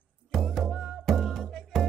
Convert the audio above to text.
जुड़वा बांध के।